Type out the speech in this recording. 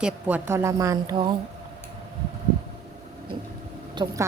จ็บปวดทรมานท้อง สงสาร